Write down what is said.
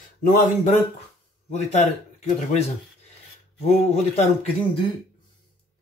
Não há vinho branco. Vou deitar aqui outra coisa. Vou deitar um bocadinho de